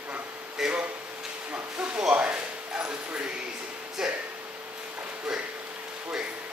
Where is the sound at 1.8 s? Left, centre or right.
Right.